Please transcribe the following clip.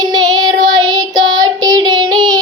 നേർവഴി കാട്ടിടണേ.